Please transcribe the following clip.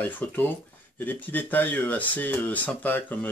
Photo. Il y a des petits détails assez sympas comme